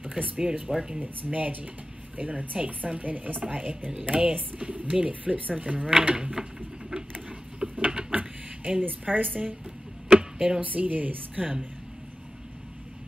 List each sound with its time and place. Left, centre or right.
0.1 s speech: right
0.7 s speech: right
0.9 s a woman's voice: right
5.2 s speech: right
6.1 s speech: right
7.6 s a sound: right
8.8 s a woman's voice: right
10.6 s a woman's voice: right